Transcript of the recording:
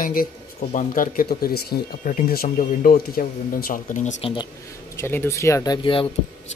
आएंगे इसको बंद करके तो फिर इसकी ऑपरेटिंग सिस्टम जो विंडो होती है वो विंडो इंस्टॉल करेंगे इसके अंदर। चलिए दूसरी हार्ड ड्राइव जो है वो।